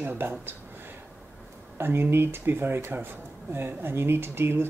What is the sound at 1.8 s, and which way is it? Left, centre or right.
Speech, right.